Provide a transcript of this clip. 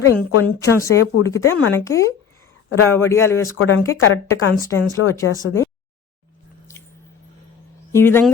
ఇంకొంచెం సేపు ఉడికితే మనకి వడియాలు వేసుకోవడానికి కరెక్ట్ కన్సిస్టెన్సీలో వచ్చేస్తుంది. ఈ విధంగా.